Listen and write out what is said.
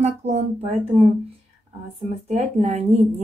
Наклон, поэтому самостоятельно они не